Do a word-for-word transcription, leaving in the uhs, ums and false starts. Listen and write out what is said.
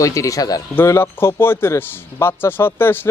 পঁয়ত্রিশ হাজার। দুই লক্ষ পঁয়ত্রিশ, বাচ্চা সহ তেইশ।